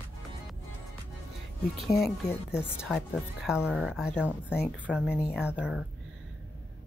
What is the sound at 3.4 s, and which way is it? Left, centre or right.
Speech, centre.